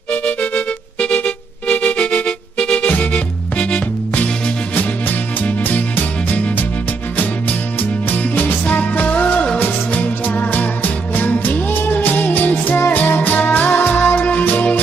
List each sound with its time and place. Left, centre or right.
0.1 s music: left
8.1 s music: left